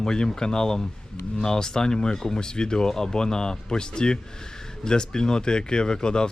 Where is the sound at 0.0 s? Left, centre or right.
Centre.